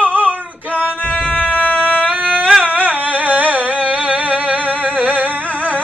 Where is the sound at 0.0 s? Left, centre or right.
Right.